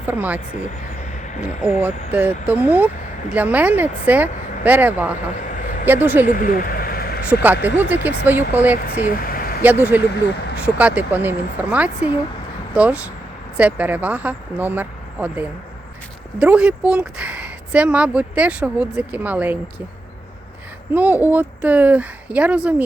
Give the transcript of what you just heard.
Інформації. От, тому для мене це перевага. Я дуже люблю шукати гудзики в свою колекцію. Я дуже люблю шукати по ним інформацію, тож це перевага номер один. Другий пункт — це, мабуть, те, що гудзики маленькі. Ну, от, я розумію.